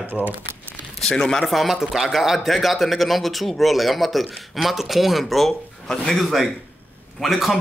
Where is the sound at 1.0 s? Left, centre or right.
Centre.